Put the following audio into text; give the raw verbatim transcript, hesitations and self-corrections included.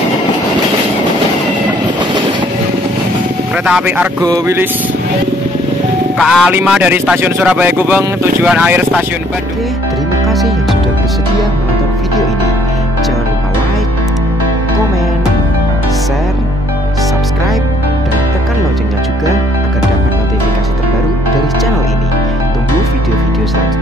Kereta api Argo Wilis K A lima dari stasiun Surabaya Gubeng tujuan akhir stasiun Bandung. Oke, terima kasih yang sudah bersedia menonton video ini. Jangan lupa like, komen, share, subscribe, dan tekan loncengnya juga agar dapat notifikasi terbaru dari channel ini. Tunggu video-video selanjutnya.